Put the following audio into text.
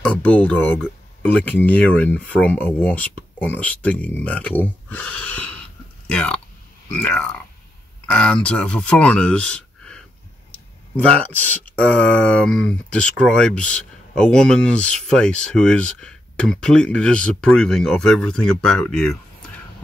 A bulldog licking urine from a wasp on a stinging nettle. Yeah. Yeah. And for foreigners, that describes a woman's face who is completely disapproving of everything about you.